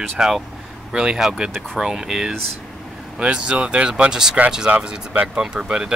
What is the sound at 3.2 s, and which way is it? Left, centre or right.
Speech, centre.